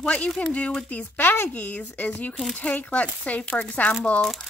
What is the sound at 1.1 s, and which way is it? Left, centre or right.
Speech, left.